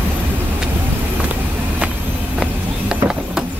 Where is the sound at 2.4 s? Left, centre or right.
Centre.